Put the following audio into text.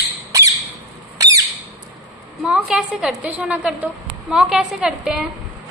माओ कैसे करते सोना, कर दो। माओ कैसे करते हैं?